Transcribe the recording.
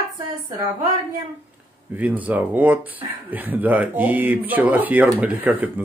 Сыроварня. Винзавод, да, и пчелоферма, или как это